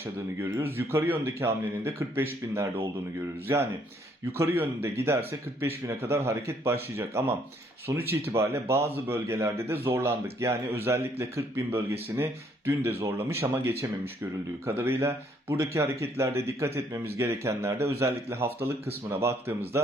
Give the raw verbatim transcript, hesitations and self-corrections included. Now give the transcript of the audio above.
Başladığını görüyoruz. Yukarı yöndeki hamlenin de kırk beş binlerde olduğunu görüyoruz. Yani yukarı yönde giderse kırk beş bine kadar hareket başlayacak ama sonuç itibariyle bazı bölgelerde de zorlandık. Yani özellikle kırk bin bölgesini dün de zorlamış ama geçememiş görüldüğü kadarıyla. Buradaki hareketlerde dikkat etmemiz gerekenlerde özellikle haftalık kısmına baktığımızda